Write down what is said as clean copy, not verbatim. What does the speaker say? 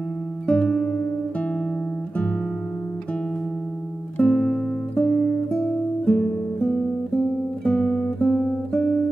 (no speech)